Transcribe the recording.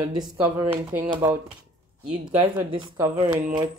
Discovering thing about you guys are discovering more.